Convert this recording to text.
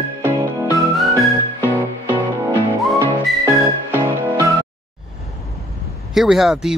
Here we have the